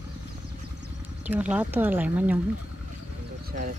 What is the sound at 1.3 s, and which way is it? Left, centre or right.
Speech, centre.